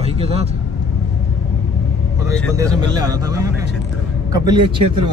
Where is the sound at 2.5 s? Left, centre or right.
Centre.